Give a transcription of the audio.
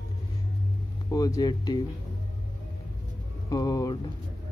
Positive odd.